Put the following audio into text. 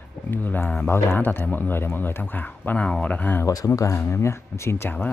cũng như là báo giá toàn thể mọi người để mọi người tham khảo. Bác nào đặt hàng gọi sớm vào cửa hàng em nhé. Em xin chào bác.